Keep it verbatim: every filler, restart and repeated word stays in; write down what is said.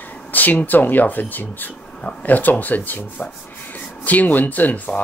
轻重要分清楚啊，要重慎轻犯。听闻正法。